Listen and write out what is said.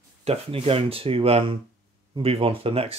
Definitely going to move on to the next